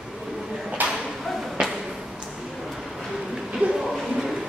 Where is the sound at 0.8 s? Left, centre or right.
Right.